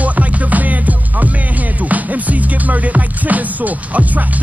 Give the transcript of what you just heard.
Like the vandal, I manhandle. MCs get murdered like Tennyson. A trap.